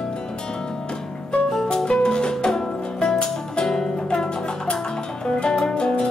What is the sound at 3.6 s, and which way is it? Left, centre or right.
Music, centre.